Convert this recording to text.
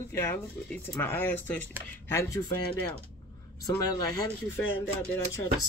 Look, y'all, look, it's my eyes touched it. How did you find out? Somebody like, how did you find out that I tried to